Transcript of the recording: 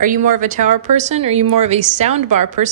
Are you more of a tower person? Or are you more of a soundbar person?